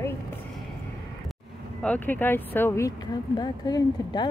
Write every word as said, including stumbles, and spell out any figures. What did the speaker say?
Okay guys, so we come back again to.